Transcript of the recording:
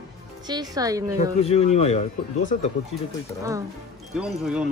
小さい犬よ。 112枚や。どうせやったらこっち入れといたら。うん。 44。